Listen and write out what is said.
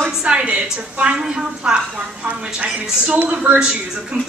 Excited to finally have a platform upon which I can extol the virtues of complete.